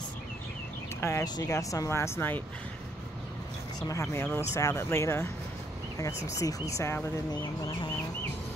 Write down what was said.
I actually got some last night, so I'm gonna have me a little salad later. I got some seafood salad in there I'm gonna have.